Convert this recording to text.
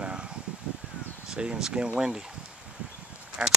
Now. See, it's getting windy.